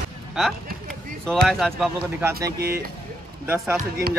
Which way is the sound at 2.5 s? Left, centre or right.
Right.